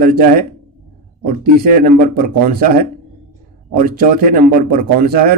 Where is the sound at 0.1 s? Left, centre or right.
Right.